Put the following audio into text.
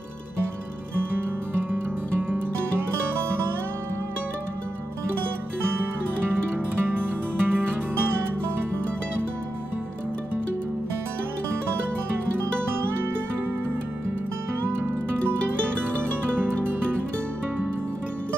(no speech)